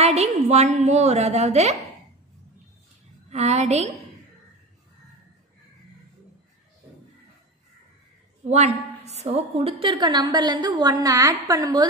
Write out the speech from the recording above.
Adding one more, அதாவது adding 1. So கொடுத்துருக்க நம்பர்லேருந்து 1 ஆட் பண்ணும்போது.